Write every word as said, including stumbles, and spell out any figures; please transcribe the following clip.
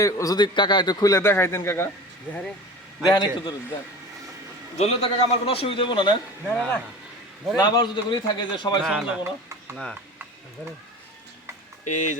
যদি কাকা একটু খুলে দেখাইতেন কাকা, দেখেন একটু ধরুন, দেখেন। ধরলে তো কাকা আমার কোনো অসুবিধা হবো না, না? না না না, আবার যদি কোনো থাকে যে সবাই শোনা যাবো না। না। এই।